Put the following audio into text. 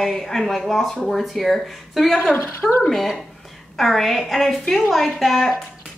I'm like lost for words here. So we got the Hermit, all right, and I feel like that.